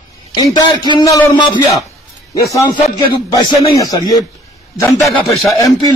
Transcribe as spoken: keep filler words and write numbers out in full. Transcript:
Entire criminal और mafia. ये सांसद के जो पैसे नहीं है सर, ये जनता का पैसा, एमपी।